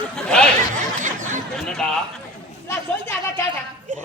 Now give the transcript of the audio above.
ஏய், என்னடா? நான் சொல்லிட்டு அதான் கேட்டேன்.